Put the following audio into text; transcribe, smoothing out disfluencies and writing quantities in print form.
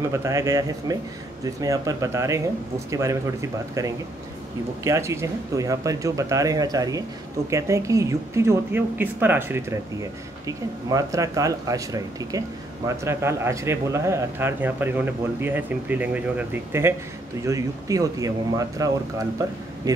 में बताया गया है इसमें, जो इसमें यहाँ पर बता रहे हैं वो उसके बारे में थोड़ी सी बात करेंगे कि वो क्या चीज़ें हैं। तो यहाँ पर जो बता रहे हैं आचार्य, तो कहते हैं कि युक्ति जो होती है वो किस पर आश्रित रहती है, ठीक है, मात्रा काल आश्रय, ठीक है, मात्रा काल आश्रय बोला है, अर्थात यहाँ पर इन्होंने बोल दिया है। सिंपली लैंग्वेज में अगर देखते हैं तो जो युक्ति होती है वो मात्रा और काल पर।